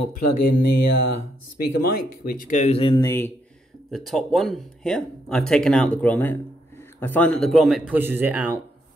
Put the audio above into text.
We'll plug in the speaker mic, which goes in the top one here. I've taken out the grommet. I find that the grommet pushes it out.